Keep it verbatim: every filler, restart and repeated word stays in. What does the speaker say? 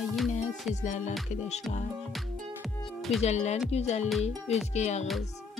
Yine sizlerle arkadaşlar. Güzeller güzelliği Özge Yağız.